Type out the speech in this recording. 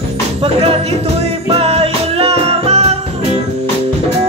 Pagkat ito'y payo lamang.